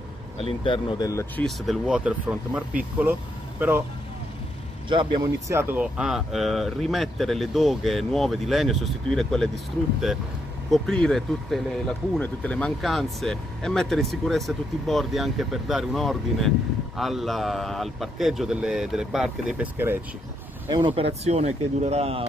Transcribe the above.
All'interno del CIS del Waterfront Mar Piccolo, però già abbiamo iniziato a rimettere le doghe nuove di legno, sostituire quelle distrutte, coprire tutte le lacune, tutte le mancanze e mettere in sicurezza tutti i bordi anche per dare un ordine al parcheggio delle barche dei pescherecci. È un'operazione che durerà